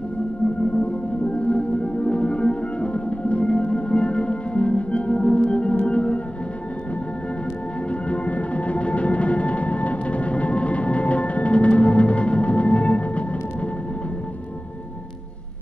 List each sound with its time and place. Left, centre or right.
1.2 s music: left
7.9 s music: left